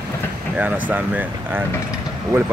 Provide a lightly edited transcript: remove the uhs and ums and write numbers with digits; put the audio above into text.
You understand me? And whole